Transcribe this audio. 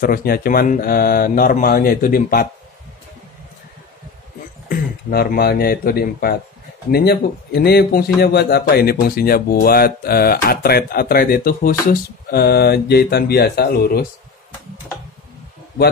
Cuman normalnya itu di 4. Normalnya itu di 4. Ini fungsinya buat apa? Ini fungsinya buat atret. Atret itu khusus jahitan biasa lurus. Buat